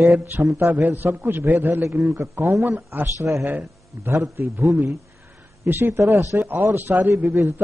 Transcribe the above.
क्षमता भेद, सब कुछ भेद है, लेकिन उनका कॉमन आश्रय है धरती, भूमि। इसी तरह से और सारी विविधता।